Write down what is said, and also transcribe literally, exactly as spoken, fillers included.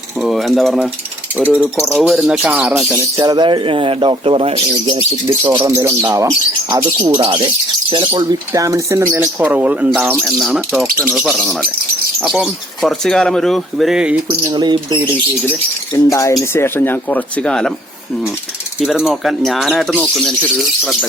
ഓ, എന്താ പറഞ്ഞ ഒരു ഒരു കുറവ് വരുന്ന കാരണം വെച്ചാൽ ചിലത് ഡോക്ടർ പറഞ്ഞ ജനറ്റിക് ഡിസോർഡർ എന്തെങ്കിലും ഉണ്ടാവാം. അത് കൂടാതെ ചിലപ്പോൾ വിറ്റാമിൻസിന്റെ എന്തെങ്കിലും കുറവുകൾ ഉണ്ടാവാം എന്നാണ് ഡോക്ടർ എന്നോട് പറഞ്ഞത്. അപ്പം കുറച്ചു കാലം ഒരു ഇവര് ഈ കുഞ്ഞുങ്ങൾ ഈ ബ്രീഡിംഗ് കേജിൽ ഉണ്ടായതിനു ശേഷം ഞാൻ കുറച്ചു കാലം ഉം, ഇവരെ നോക്കാൻ ഞാനായിട്ട് നോക്കുന്നതിന് ചെറിയൊരു ശ്രദ്ധ.